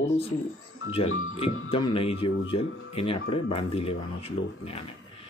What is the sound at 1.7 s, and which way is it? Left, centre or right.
Speech, centre.